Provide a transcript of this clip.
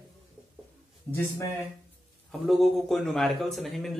जिसमें हम लोगों को कोई न्यूमेरिकल्स नहीं मिल।